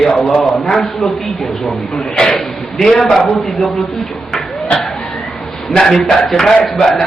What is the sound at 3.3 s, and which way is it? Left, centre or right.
Speech, centre.